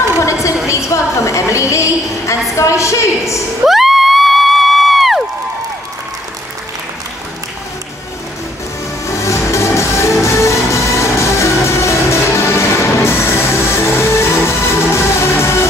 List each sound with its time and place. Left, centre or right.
0.2 s a sound: left
2.5 s a woman's voice: left
3.6 s crowd: centre
9.0 s music: left